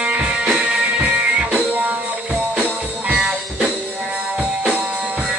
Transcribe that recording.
(no speech)